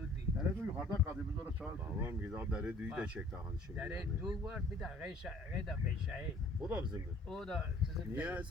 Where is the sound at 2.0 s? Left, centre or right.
Right.